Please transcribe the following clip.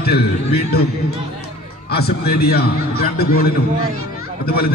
വീണ്ടും ആശം നേടിയ 2 ഗോളിനും അതുപോലെ.